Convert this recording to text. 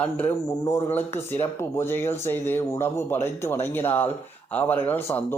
அன்று முன்னோர்களுக்கு சிறப்பு பூஜைகள் செய்து உணவு படைத்து வணங்கினால் அவர்கள்